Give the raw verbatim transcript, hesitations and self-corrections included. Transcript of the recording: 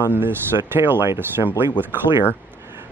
On this uh, tail light assembly with clear.